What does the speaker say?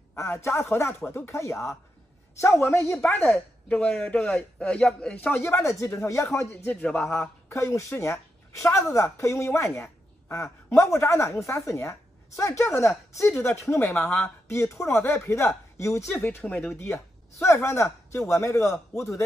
啊，加草炭土都可以啊。像我们一般的像一般的基质，像椰糠基质吧哈，可以用10年；沙子呢可以用1万年啊，蘑菇渣呢用3、4年。所以这个呢，基质的成本嘛哈，比土壤栽培的有机肥成本都低啊。所以说呢，就我们这个无土栽。